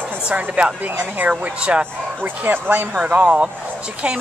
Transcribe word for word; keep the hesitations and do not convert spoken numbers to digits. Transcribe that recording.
Concerned about being in here, which uh, we can't blame her at all. She came.